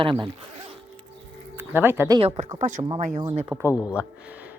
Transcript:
Експеримент. Давайте, де його прикопати, щоб мама його не пополола.